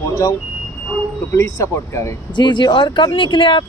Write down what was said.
पहुंचा हूँ, तो प्लीज़ सपोर्ट करें। जी जी। और कब निकले आप?